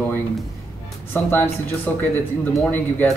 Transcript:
Going. Sometimes it's just okay that in the morning you get